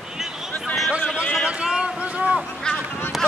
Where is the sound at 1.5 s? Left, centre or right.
Right.